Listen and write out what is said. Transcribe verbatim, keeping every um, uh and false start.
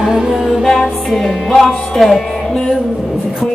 Of acid, washed up, movie queen.